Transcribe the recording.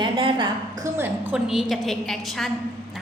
และได้รับคือเหมือนคนนี้จะ take action.